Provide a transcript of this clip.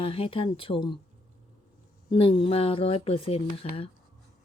ให้ท่านชม1มา100%นะคะ